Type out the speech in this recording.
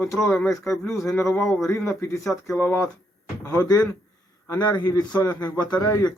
Контролер MySky Blue згенерував рівно 50 кВт годин енергії від сонячних батарей.